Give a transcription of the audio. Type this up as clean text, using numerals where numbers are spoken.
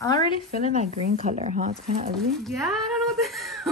I'm not really feeling that green color, huh? It's kind of ugly. Yeah, I don't know what the